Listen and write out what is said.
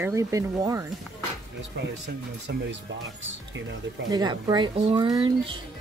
Barely been worn. That's probably sitting in somebody's box. You know, they probably got bright orange.